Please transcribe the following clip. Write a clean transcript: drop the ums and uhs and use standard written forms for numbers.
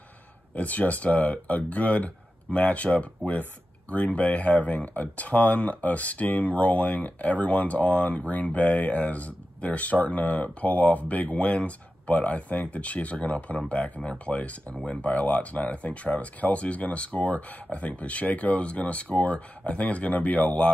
It's just a good matchup with Green Bay having a ton of steam rolling. Everyone's on Green Bay as they're starting to pull off big wins, but I think the Chiefs are going to put them back in their place and win by a lot tonight. I think Travis Kelce is going to score. I think Pacheco is going to score. I think it's going to be a lot.